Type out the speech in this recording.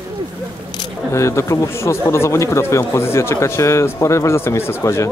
Do klubu przyszło sporo zawodników na twoją pozycję. Czeka cię spora rywalizacja miejsce w składzie.